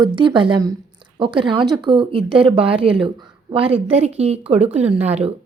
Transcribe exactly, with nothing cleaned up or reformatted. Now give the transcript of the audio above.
బుద్ధిబలం. ఒక రాజుకు ఇద్దరు భార్యలు. వారిద్దరికీ కొడుకులున్నారు.